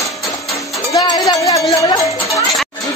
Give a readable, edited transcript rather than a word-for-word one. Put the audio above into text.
Ida, ida, ida, ida, ida.